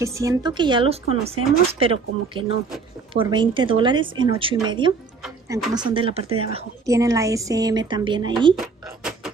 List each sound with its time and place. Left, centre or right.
0.0 s a woman's voice: centre
5.2 s speech: centre
5.8 s a woman's voice: centre
8.5 s a sound: centre